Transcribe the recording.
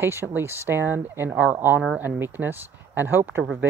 Patiently stand in our honor and meekness, and hope to prevail.